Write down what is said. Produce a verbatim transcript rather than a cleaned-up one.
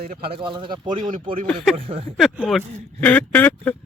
এটা ফাড়ে वाला का পরিমণি পরিমণি পরিমণি।